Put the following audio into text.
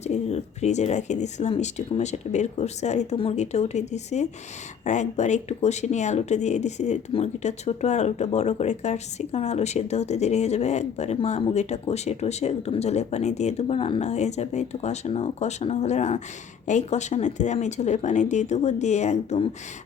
ফ্রিজে রেখে দিয়েছিলাম মিষ্টি কুমড়া, সেটা বের করছে। আর এই তো মুরগিটা উঠে দিছি। আর একবার একটু কষে নিয়ে আলুটা দিয়ে দিছি, যেহেতু মুরগিটা ছোটো আর আলুটা বড় করে কাটছি, কারণ আলু সেদ্ধ হতে দেরি হয়ে যাবে। একবারে মুরগিটা কষে টষে একদম ঝোলে পানি দিয়ে দেবো, রান্না হয়ে যাবে। এই তো কষানো কষানো হলে এই কষানোতে আমি ঝোলের পানি দিয়ে দেবো, দিয়ে একদম।